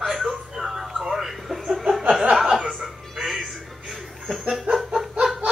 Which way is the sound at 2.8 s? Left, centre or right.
Centre.